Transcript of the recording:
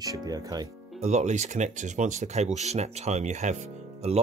Should be okay. A lot of these connectors, once the cable's snapped home, you have a lot